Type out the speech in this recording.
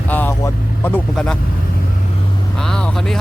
หัวปลาดุกเหมือนกันนะ อ้าวคันนี้